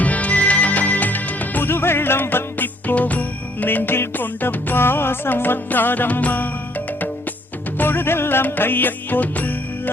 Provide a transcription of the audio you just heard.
புது வெள்ளம் வத்தி போகும், நெஞ்சில் கொண்ட பாசம் வத்தாதம்மா. பொழுதெல்லாம் கைய கோத்து.